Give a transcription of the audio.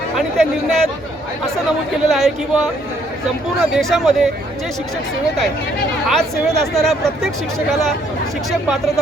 आणि त्या निर्णयात असं नमूद केलेलं आहे की संपूर्ण देशामध्ये जे शिक्षक सेवेत आहेत, आज सेवेत असणाऱ्या प्रत्येक शिक्षकाला शिक्षक पात्रता.